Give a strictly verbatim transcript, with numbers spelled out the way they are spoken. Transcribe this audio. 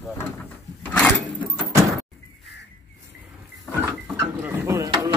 कुदरत सोने अल्लाह।